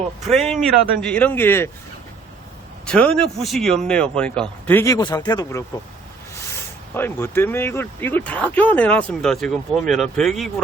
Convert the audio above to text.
프레임이라든지 이런 게 전혀 부식이 없네요. 보니까 배기구 상태도 그렇고. 아니 뭐 때문에 이걸 다 교환해 놨습니다. 지금 보면은 배기구.